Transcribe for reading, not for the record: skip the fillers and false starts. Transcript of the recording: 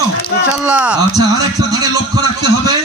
ইনশাআল্লাহ। আচ্ছা, আরেকটা দিকে লক্ষ্য রাখতে হবে।